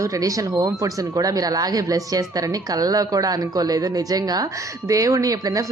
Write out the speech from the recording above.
Traditional home ఫుడ్స్ని కూడా మీరు అలాగే బ్లెస్ చేస్తారని కల్లో కూడా అనుకోలేదు. నిజంగా దేవుణ్ణి ఎప్పుడైనా.